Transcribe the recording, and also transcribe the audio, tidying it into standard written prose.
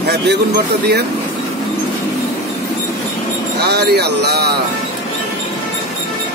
হ্যাঁ, বেগুন ভর্তা দিয়েন। আরে আল্লাহ।